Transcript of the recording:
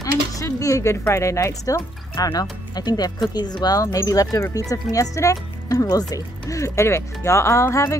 And should be a good Friday night still. I don't know. I think they have cookies as well. Maybe leftover pizza from yesterday. We'll see. Anyway, y'all all have a